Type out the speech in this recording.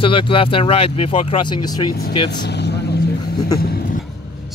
To look left and right before crossing the streets, kids. Try not to.